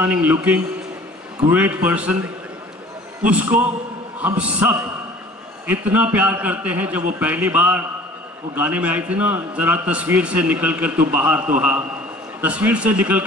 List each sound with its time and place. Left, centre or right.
0.0 s a man's voice: centre
1.6 s a man's voice: centre
3.3 s a man's voice: centre